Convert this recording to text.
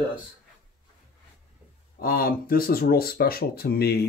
This is real special to me.